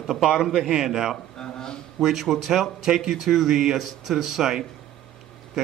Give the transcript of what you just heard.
At the bottom of the handout, which will take you to the site.